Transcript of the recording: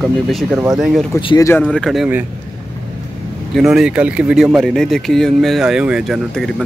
कमी बेशी करवा देंगे। और कुछ ये जानवर खड़े हुए हैं जिन्होंने कल की वीडियो हमारी नहीं देखी, उनमें आए हुए हैं जानवर तकरीबन।